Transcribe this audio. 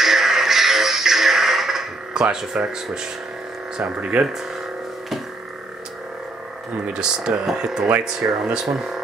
Clash effects, which sound pretty good. Let me just hit the lights here on this one.